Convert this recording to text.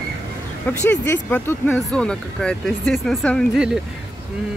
Вообще здесь батутная зона какая-то. Здесь на самом деле.